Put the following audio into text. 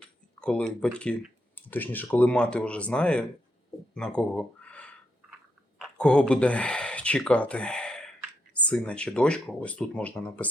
Коли батьки, точніше, коли мати вже знає, на кого буде чекати сина чи дочку, ось тут можна написати.